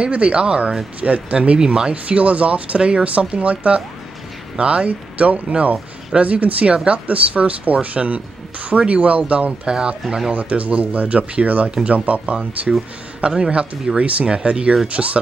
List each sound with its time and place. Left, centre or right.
0.1 s speech: right
6.6 s speech: right
7.1 s speech: right
9.7 s speech: right
10.3 s speech: right
13.2 s speech: right
15.0 s speech: centre